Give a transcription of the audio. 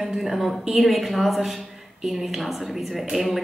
Doen. En dan één week later weten we eindelijk.